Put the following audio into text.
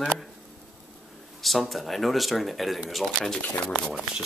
There? Something. I noticed during the editing there's all kinds of camera noise.